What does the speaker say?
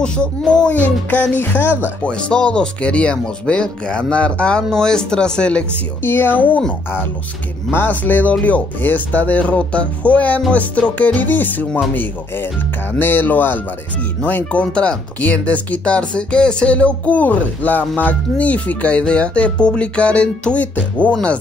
Muy encanijada, pues todos queríamos ver ganar a nuestra selección. Y a uno a los que más le dolió esta derrota fue a nuestro queridísimo amigo el Canelo Álvarez. Y no encontrando quien desquitarse, ¿qué se le ocurre? La magnífica idea de publicar en Twitter unas